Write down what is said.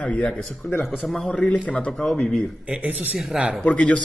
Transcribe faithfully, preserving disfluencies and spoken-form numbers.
Navidad, que eso es de las cosas más horribles que me ha tocado vivir. Eh, Eso sí es raro. Porque yo